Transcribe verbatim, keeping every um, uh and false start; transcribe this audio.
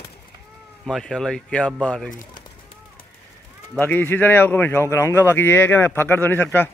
माशाल्लाह जी, क्या बात है जी। बाकी इसी तरह आपको मैं शौक कराऊंगा। बाकी ये है कि मैं पकड़ तो नहीं सकता।